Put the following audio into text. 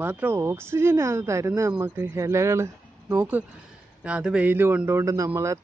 മാത്രം ഓക്സിജനാണ് അത് തരുന്നത് നമുക്ക്. ഇലകൾ നോക്ക്, അത് വെയിൽ കൊണ്ടുകൊണ്ട് നമ്മളെ.